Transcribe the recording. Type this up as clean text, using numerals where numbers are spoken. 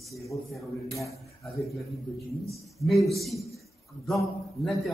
Et refaire le lien avec la ville de Tunis, mais aussi dans